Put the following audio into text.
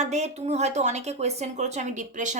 তুমি হয়তো অনেকে কোয়েশ্চেন করেছো আমি ডিপ্রেশন।